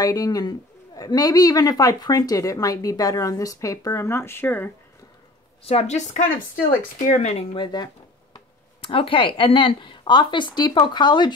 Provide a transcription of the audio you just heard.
Writing, and maybe even if I print it, it might be better on this paper. I'm not sure. So I'm just kind of still experimenting with it. Okay, and then Office Depot College.